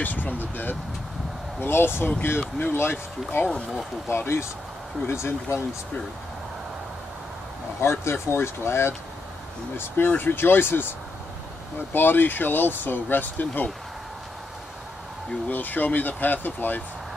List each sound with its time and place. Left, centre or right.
0.0 s speech: left
1.6 s speech: left
7.8 s speech: left
10.0 s speech: left
15.4 s speech: left